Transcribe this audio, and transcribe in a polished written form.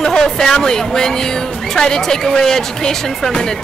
The whole family, when you try to take away education from an